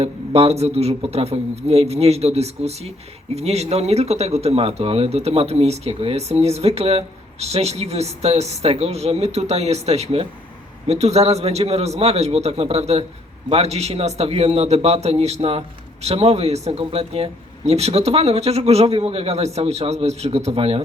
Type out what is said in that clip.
Bardzo dużo potrafią wnieść do dyskusji i wnieść do nie tylko tego tematu, ale do tematu miejskiego. Ja jestem niezwykle szczęśliwy z tego, że my tutaj jesteśmy. My tu zaraz będziemy rozmawiać, bo tak naprawdę bardziej się nastawiłem na debatę niż na przemowy. Jestem kompletnie nieprzygotowany, chociaż o Gorzowie mogę gadać cały czas bez przygotowania.